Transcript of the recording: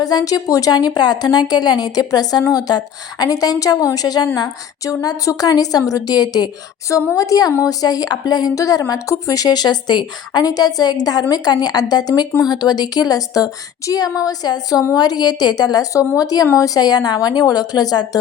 पूर्वजांची पूजा आणि प्रार्थना केल्याने ते प्रसन्न होतात आणि त्यांच्या वंशजांना जीवनात सुख आणि समृद्धी येते. सोमवती अमावस्या ही आपल्या हिंदू धर्मात खूप विशेष असते आणि त्याचं एक धार्मिक आणि आध्यात्मिक महत्त्व देखील असतं. जी अमावस्या सोमवारी येते त्याला सोमवती अमावस्या या नावाने ओळखलं जातं.